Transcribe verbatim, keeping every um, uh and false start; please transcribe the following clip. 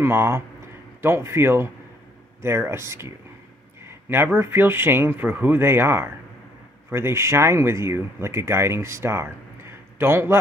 Them all, don't feel they're askew. Never feel shame for who they are, for they shine with you like a guiding star. Don't let